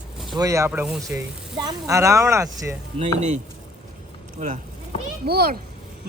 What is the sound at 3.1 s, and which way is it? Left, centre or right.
Speech, right.